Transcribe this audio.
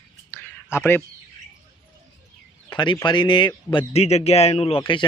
આપણે ફરી ફરીને બધી જગ્યાએ એનું લોકેશન.